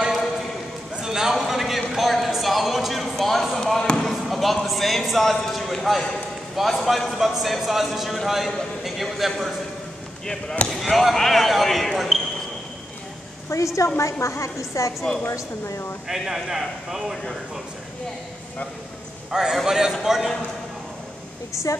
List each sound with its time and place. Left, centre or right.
0.9 s a sound: centre
3.5 s basketball bounce: centre
4.6 s speech: centre
10.7 s speech: centre
13.5 s a woman's voice: left
14.2 s a woman's voice: left
16.1 s a man's voice: centre
19.3 s a man's voice: centre